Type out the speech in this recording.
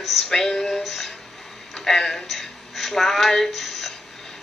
Swings and slides.